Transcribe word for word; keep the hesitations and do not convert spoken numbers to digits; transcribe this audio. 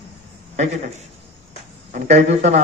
आहे की नाही? आणि काही दिवसांना.